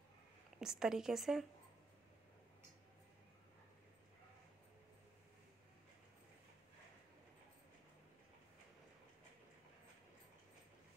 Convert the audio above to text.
इस तरीके से।